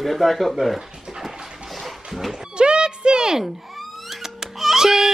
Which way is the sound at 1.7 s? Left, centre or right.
Centre.